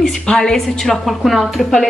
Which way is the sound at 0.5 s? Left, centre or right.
Centre.